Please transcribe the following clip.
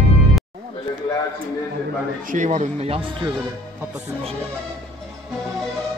Şey var önünde, yansıtıyor böyle. Patlatıyor bir şey.